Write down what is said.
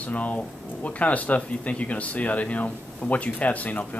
And all, what kind of stuff do you think you're going to see out of him from what you have seen on film?